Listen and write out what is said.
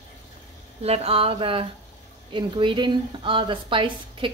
Let all the ingredient, all the spice kick.